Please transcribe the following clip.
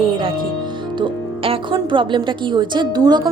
রাখি। তো এখন প্রবলেমটা কি হয়েছে, দু রকম।